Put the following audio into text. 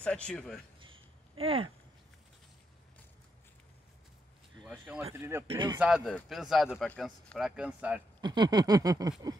Cansativa. É. Eu acho que é uma trilha pesada, pesada para cansar.